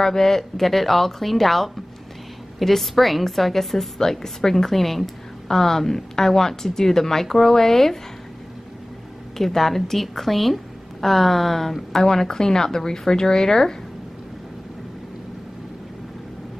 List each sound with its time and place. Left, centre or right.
0.0 s a woman's voice: centre
9.4 s a woman's voice: centre
12.0 s speech: left